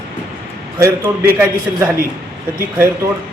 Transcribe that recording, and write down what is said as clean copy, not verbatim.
खैरतोड बेकायदेशीर झाली तर ती खैरतोड.